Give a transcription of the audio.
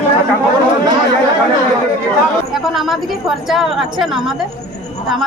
এখন আমাদেরকে খরচা আছে না আমাদের। তো।